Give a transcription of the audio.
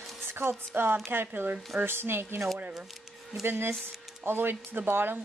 It's called caterpillar or snake, you know, whatever. You bend this all the way to the bottom.